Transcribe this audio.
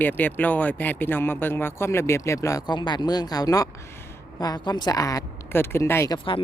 เรียบร้อย ไปให้พี่น้องมาเบิ่งว่าความระเบียบเรียบร้อยของบ้านเมืองเขาเนาะ ว่าความสะอาดเกิดขึ้นได้กับความ